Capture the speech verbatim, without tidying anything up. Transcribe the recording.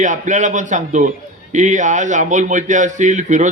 आपल्याला पण सांगतो की आज अमोल मोहिते असतील, फिरोज.